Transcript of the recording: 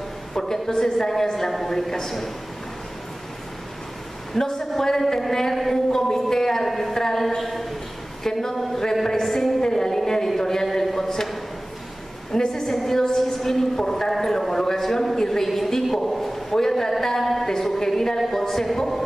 porque entonces dañas la publicación. No se puede tener un comité arbitral que no represente la línea editorial del Consejo. En ese sentido sí es bien importante la homologación y reivindico, voy a tratar de sugerir al Consejo.